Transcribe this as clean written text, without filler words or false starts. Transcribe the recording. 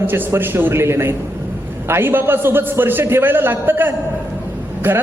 स्पर्श उरलेले नाहीत. आई बापासोबत स्पर्श ठेवायला लागतं काय? घरात.